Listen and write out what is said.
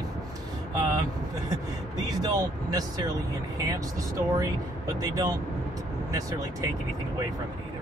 These don't necessarily enhance the story, but they don't necessarily take anything away from it either.